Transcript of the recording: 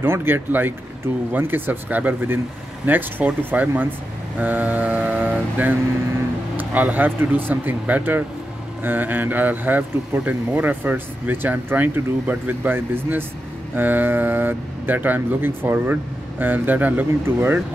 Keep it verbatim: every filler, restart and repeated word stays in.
Don't get like to one K subscriber within next four to five months, uh, then I'll have to do something better, uh, and I'll have to put in more efforts, which I'm trying to do, but with my business uh, that I'm looking forward, uh, that I'm looking toward.